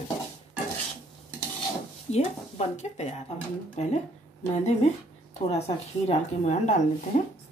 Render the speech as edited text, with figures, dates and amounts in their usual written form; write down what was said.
ये बन के तैयार है। अब हम पहले मैदे में थोड़ा सा घी डाल के मोयान डाल लेते हैं।